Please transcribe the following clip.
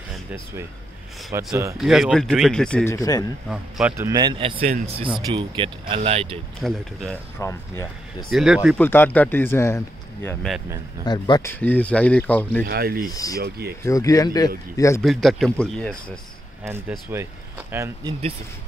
And this way. But the way So he has built of doing is differently different. Temple. But the main essence is to get alighted Alighted. From, yeah. This Earlier people thought that is an yeah, madman. No? But he is highly highly yogi. Yogi, and yogi. He has built that temple. Yes, and this way. And in this.